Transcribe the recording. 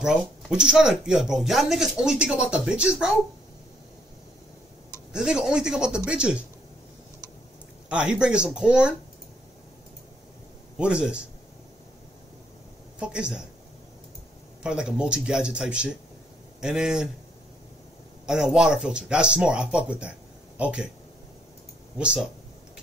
Bro? What you trying to... Yeah, bro. Y'all niggas only think about the bitches, bro? This nigga only think about the bitches. Alright, he bringing some corn. What is this? Fuck is that? Probably like a multi-gadget type shit. And then a water filter. That's smart. I fuck with that. Okay. What's up?